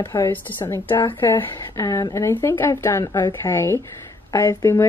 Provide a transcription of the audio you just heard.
Opposed to something darker, and I think I've done okay. I've been